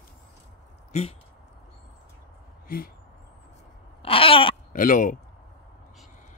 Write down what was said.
Hello.